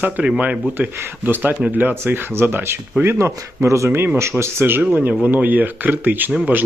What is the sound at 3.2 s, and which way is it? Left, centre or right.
Speech, right.